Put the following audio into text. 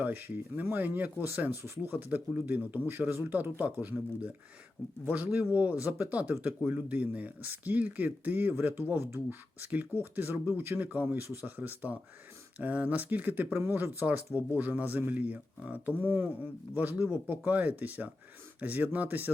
Немає ніякого сенсу слухати таку людину, тому що результату також не буде. Важливо запитати в такої людини, скільки ти врятував душ, скількох ти зробив учениками Ісуса Христа, наскільки ти примножив Царство Боже на землі. Тому важливо покаятися, з'єднатися.